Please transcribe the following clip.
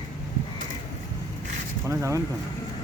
ওখানে যাবেন কেন?